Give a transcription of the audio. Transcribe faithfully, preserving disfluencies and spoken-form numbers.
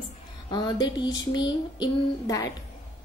Uh, they teach me in that.